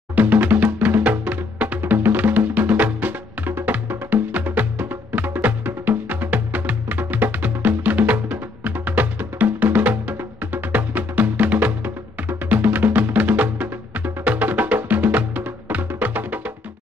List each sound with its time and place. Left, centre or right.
0.1 s music: right